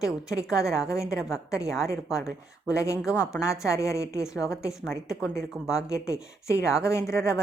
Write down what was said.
உச்சரிக்காத ராகவேந்திர பக்தர் யார் இருப்பார்கள்? உலகெங்கும் அப்பனாச்சாரியார் இயற்றிய ஸ்லோகத்தை ஸ்மரித்துக் கொண்டிருக்கும் பாக்கியத்தை ஸ்ரீ ராகவேந்திரர்.